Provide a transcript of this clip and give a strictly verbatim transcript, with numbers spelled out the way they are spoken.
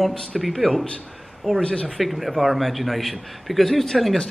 Wants to be built, or is this a figment of our imagination? Because who's telling us